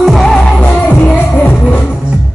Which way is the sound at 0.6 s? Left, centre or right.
Left.